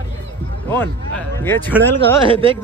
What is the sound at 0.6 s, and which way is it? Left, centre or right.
Speech, centre.